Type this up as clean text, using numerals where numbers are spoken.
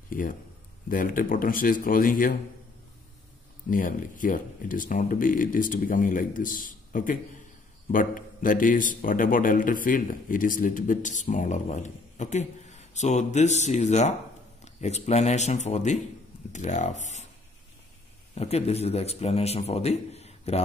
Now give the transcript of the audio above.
Here the electric potential is crossing here, nearly here. It is not to be, it is to be coming like this. Okay, but that is, what about electric field? It is little bit smaller value. Okay, so this is the explanation for the graph. Okay, this is the explanation for the graph.